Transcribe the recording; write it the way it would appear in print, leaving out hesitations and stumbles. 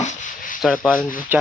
4.5.